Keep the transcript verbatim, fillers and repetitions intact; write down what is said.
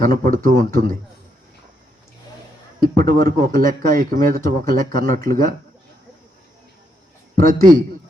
కనపడుతూ ఉంటుంది. ఇప్పటి వరకు ఒక లెక్క, ఇక మీదట ఒక లెక్క అన్నట్లుగా ప్రతి.